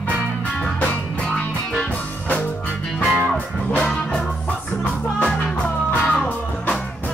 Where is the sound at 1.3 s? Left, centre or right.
Centre.